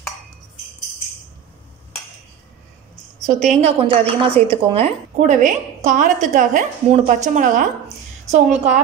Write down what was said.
So தேங்காய் கொஞ்சம் அதிகமாக சேர்த்துக்கோங்க. கூடவே காரத்துக்காக 3 பச்சை மிளகா. ஸோ உங்களுக்கு காரம்